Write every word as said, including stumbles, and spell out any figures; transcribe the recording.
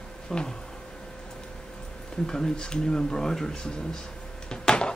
Oh, I think I need some new embroidery scissors.